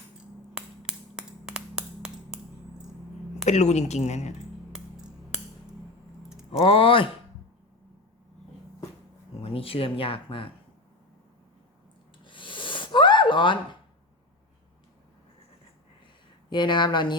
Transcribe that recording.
เป็นรูจริงๆนะเนี่ย โอ้ย หัวนี้เชื่อมยากมาก ร้อน เย้นะครับตอนนี้